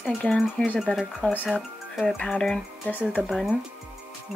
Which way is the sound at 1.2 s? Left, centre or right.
Left.